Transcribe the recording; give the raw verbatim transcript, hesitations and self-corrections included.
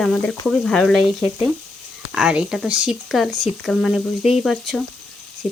আমাদের খুবই ভালো লাগে খেতে। আর এটা তো শীতকাল, শীতকাল মানে বুঝতেই পারছো।